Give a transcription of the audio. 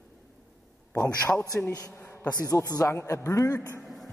Warum schaut sie nicht, dass sie sozusagen erblüht?